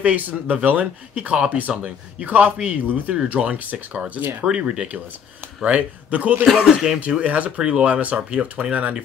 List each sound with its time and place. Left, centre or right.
0.0 s speech: right
4.2 s speech: right
4.5 s speech: centre
6.6 s speech: centre
7.0 s speech: right